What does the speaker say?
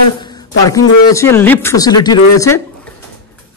Parking রয়েছে, lift facility রয়েছে।